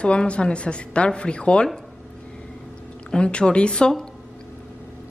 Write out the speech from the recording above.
Vamos a necesitar frijol, un chorizo.